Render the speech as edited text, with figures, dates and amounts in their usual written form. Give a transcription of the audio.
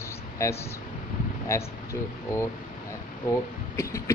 S S O O.